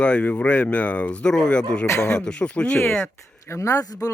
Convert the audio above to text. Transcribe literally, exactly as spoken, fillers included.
Зайве время, здоров'я дуже багато. Що случилось? Нет, у нас был.